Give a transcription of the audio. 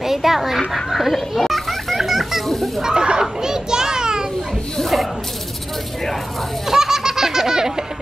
Made that one. Again.